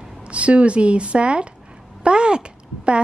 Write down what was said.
Susie said, "Back,